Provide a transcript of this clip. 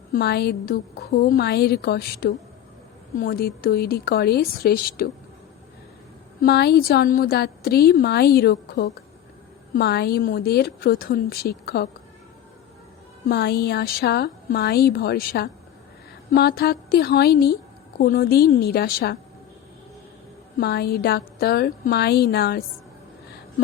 মায়ের দুঃখ, মায়ের কষ্ট মোদের তৈরি করে শ্রেষ্ঠ। মাই জন্মদাত্রী, মাই রক্ষক, মাই মোদের প্রথম শিক্ষক। মাই আশা, মাই ভরসা, মা থাকতে হয়নি কোনো দিন নিরাশা। মাই ডাক্তার, মাই নার্স।